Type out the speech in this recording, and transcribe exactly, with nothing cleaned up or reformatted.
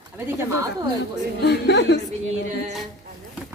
Avete chiamato i vostri figli per venire?